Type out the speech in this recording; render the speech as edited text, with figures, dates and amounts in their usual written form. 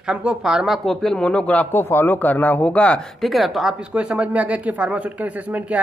हमको pharmacopoeial monograph को follow करना होगा, ठीक है ना। तो आप इसको समझ में आ गया कि फार्मास्यूटिकल असेसमेंट क्या।